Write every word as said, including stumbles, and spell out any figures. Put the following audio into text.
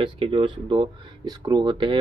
इसके जो दो स्क्रू होते हैं।